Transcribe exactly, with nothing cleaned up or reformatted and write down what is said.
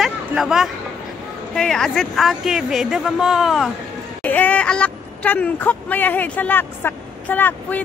Tlat lo va, hei a Z A K ve deuh a maw e, a lak tan khawp mai a. Hei thlalak sak, thlalak pui.